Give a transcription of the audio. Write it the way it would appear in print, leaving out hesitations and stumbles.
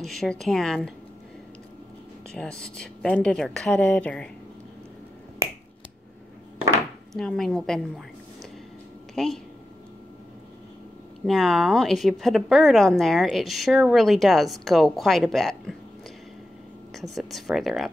You sure can. Just bend it or cut it, or now mine will bend more. Okay. Now, if you put a bird on there, it sure really does go quite a bit because it's further up.